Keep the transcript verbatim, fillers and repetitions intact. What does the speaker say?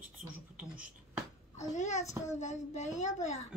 Уже потому что. А у нас когда тебя не было.